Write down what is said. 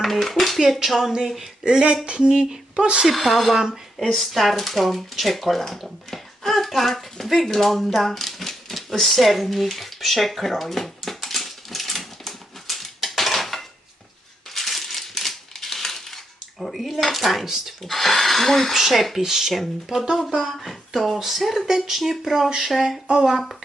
Upieczony, letni, posypałam startą czekoladą. A tak wygląda sernik w przekroju. O ile Państwu mój przepis się podoba, to serdecznie proszę o łapkę.